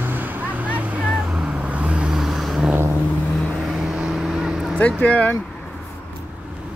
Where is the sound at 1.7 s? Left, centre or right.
Centre.